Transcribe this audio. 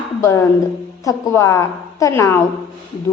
बंद, थकवा, तणाव.